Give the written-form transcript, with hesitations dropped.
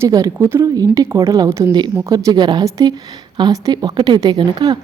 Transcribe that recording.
గారి కూతురు ఇంటి కోడలు అవుతుంది. ముఖర్జీ గారి ఆస్తి ఒక్కటైతే గనక.